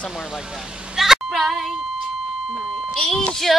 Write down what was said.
Somewhere like that. Right, my angel.